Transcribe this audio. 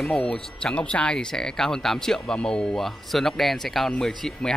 Màu trắng ngọc trai thì sẽ cao hơn 8 triệu và màu sơn ốc đen sẽ cao hơn 10 triệu, 12.